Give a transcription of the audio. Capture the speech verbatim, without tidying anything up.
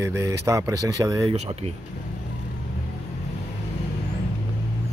De esta presencia de ellos aquí.